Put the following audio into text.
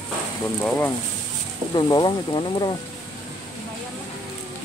Daun bawang. Daun bawang hitungannya murah, Mas. Lumayan.